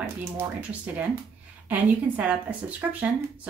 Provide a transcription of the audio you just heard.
Might be more interested in. And you can set up a subscription so